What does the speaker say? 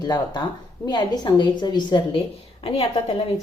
होता, मी आधी सांगायचं विसरले. आणि आता त्याला.